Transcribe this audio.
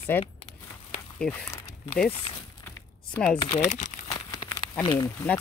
Said, if this smells good, I mean, not.